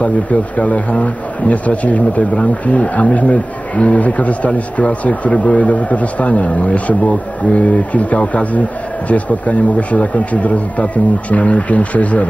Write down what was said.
Piotrka Lecha nie straciliśmy tej bramki, a myśmy wykorzystali sytuacje, które były do wykorzystania. No jeszcze było kilka okazji, gdzie spotkanie mogło się zakończyć rezultatem przynajmniej 5-6-0.